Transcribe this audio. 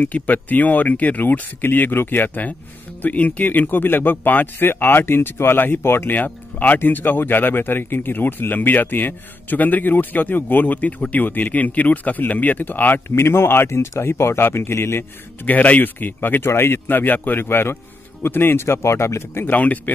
इनकी पत्तियों और इनके रूट्स के लिए ग्रो किया जाता है। तो इनको भी लगभग 5 से 8 इंच वाला ही पॉट लें आप। 8 इंच का हो ज़्यादा बेहतर है क्योंकि इनकी रूट्स लंबी जाती हैं। चुकंदर की रूट्स क्या होती हैं, वो गोल होती हैं, छोटी होती हैं, लेकिन इनकी रूट्स काफ़ी लंबी आती हैं। तो मिनिमम 8 इंच का ही पॉट आप इनके लिए लें, तो गहराई उसकी, बाकी चौड़ाई जितना भी आपको रिक्वायर हो उतने इंच का पॉट आप ले सकते हैं। Ground space.